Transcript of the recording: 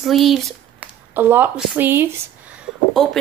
Sleeves, a lot of sleeves. Open.